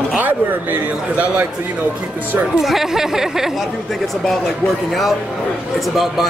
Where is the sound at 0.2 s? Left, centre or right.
Right.